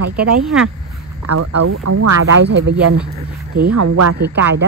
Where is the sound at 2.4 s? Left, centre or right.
Right.